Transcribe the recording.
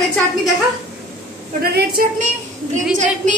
চাটনি দেখা, ওটা রেড চাটনি, গ্রিন চাটনি।